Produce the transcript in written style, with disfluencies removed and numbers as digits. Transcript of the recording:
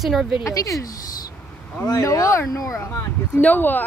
In our videos. I think it was Noah or Nora. Noah.